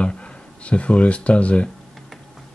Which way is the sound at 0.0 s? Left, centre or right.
Left.